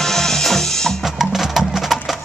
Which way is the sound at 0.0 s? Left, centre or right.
Centre.